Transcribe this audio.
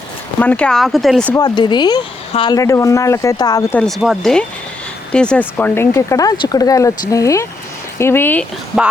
మనకి ఆకు తెలిసిపోద్ది, ఇది ఆల్రెడీ ఉన్న వాళ్ళకైతే ఆకు తెలిసిపోద్ది, తీసేసుకోండి. ఇంక ఇక్కడ చిక్కుడుకాయలు వచ్చినాయి. ఇవి.